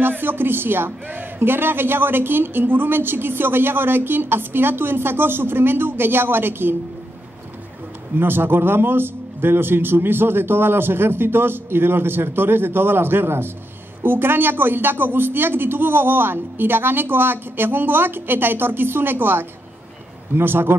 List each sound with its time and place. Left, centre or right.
0.0 s a man's voice: right
8.2 s a man's voice: right